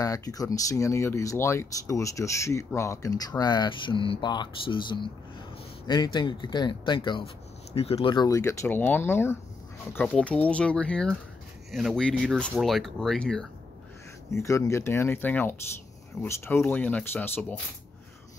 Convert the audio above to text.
You couldn't see any of these lights. It was just sheetrock and trash and boxes and anything you could think of. You could literally get to the lawnmower, a couple of tools over here, and the weed eaters were like right here. You couldn't get to anything else. It was totally inaccessible.